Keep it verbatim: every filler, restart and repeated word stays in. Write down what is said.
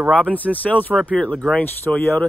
Robinson, sales rep here at LaGrange Toyota.